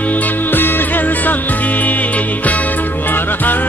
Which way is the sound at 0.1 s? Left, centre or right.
Left.